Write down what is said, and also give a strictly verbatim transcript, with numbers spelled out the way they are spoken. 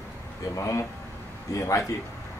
Your mama? You didn't like it?